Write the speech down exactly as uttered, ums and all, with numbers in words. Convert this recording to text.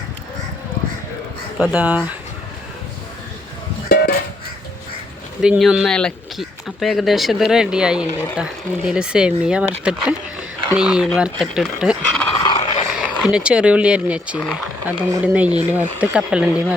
അപ്പോൾ അതാ ഇതിഞ്ഞൊന്ന് ഇളക്കി. അപ്പോൾ ഏകദേശം ഇത് റെഡിയായിട്ടുണ്ട് കേട്ടോ. ഇതിൽ സേമിയ വറുത്തിട്ട് നെയ്യിൽ വറുത്തിട്ടിട്ട്, പിന്നെ ചെറിയ ഉള്ളി അരിഞ്ഞ് വെച്ചില്ലേ, അതും കൂടി നെയ്യിൽ വറുത്ത് കപ്പലണ്ടി.